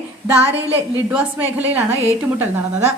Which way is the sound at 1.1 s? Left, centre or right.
Centre.